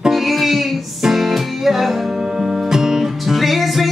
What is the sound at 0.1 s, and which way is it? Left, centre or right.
Music, centre.